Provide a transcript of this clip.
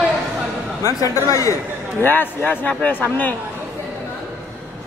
Ma'am centre में आइए। Yes yes, यहाँ पे सामने।